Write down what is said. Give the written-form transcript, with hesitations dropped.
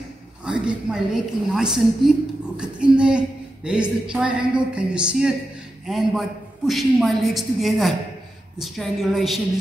I get my leg in nice and deep, hook it in there. There's the triangle, can you see it? And by pushing my legs together, the strangulation is